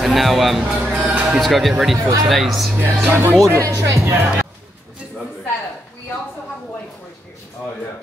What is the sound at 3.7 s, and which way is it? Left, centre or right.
Speech, right.